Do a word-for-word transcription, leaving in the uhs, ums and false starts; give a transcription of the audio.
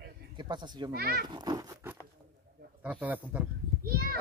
¿Qué pasa si yo me muevo? Trato de apuntar.